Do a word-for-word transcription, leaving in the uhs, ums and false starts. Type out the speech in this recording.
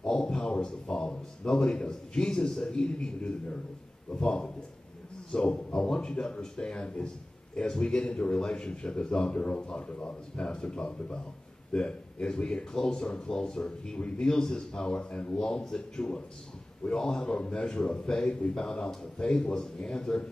All power is the Father's. Nobody does. Jesus said he didn't even do the miracles. The Father did. So I want you to understand is as we get into a relationship, as Doctor Earl talked about, as Pastor talked about, that as we get closer and closer, he reveals his power and loans it to us. We all have a measure of faith. We found out that faith wasn't the answer.